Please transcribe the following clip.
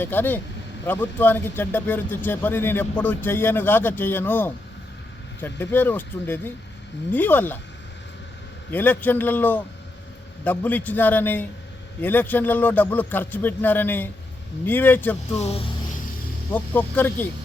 కానీ ప్రభుత్వానికి చెడ్డ పేరు తెచ్చే పని నేను ఎప్పుడూ చెయ్యను గాక చెయ్యను. చెడ్డ పేరు వస్తుండేది నీ వల్ల. ఎలక్షన్లలో డబ్బులు ఇచ్చినారని, ఎలక్షన్లలో డబ్బులు ఖర్చు పెట్టినారని నీవే చెప్తూ ఒక్కొక్కరికి.